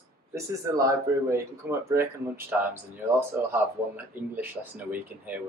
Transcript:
This is the library where you can come at break and lunch times, and you'll also have one English lesson a week in here.